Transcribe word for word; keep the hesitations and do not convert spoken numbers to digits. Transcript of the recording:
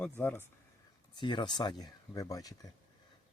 От зараз в цій розсаді ви бачите.